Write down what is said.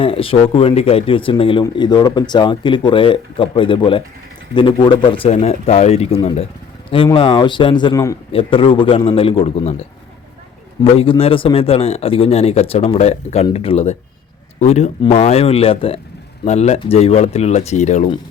Shock വേണ്ടി കയറ്റി വെച്ചിട്ടുണ്ടെങ്കിലും ഇതോടൊപ്പം ചാക്കിൽ കുറേ കപ്പ ഇതേപോലെ ഇതിന്റെ കൂടെ പറിച്ച് തന്നെ താഴെ ഇരിക്കുന്നുണ്ട്. അത് നമ്മൾ ആവശ്യാനുസരണം എത്ര രൂപക്കാണെന്നുണ്ടെങ്കിലും കൊടുക്കുന്നുണ്ട്. വൈകുന്നേര സമയത്താണ് അധികം ഞാൻ ഈ കച്ചവടം ഇവിടെ കണ്ടിട്ടുള്ളത്. ഒരു മായമില്ലാത്ത നല്ല ജൈവവളത്തിലുള്ള ചീരകളും.